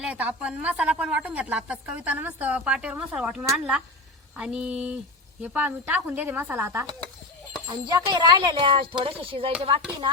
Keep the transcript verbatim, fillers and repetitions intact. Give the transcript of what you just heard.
तर आपण मसाला पण वाटून घेतला आताच. कवितानं मस्त पाट्यावर मसाला वाटून आणला आणि हे पहा, मी टाकून देते मसाला आता. आणि ज्या काही राहिलेल्या थोड्याशा शिजायच्या बाकी ना.